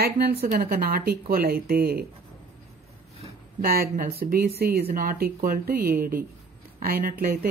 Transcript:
Diagonals కనుక not equal అయితే, diagonals BC is not equal to AD అయినట్లయితే.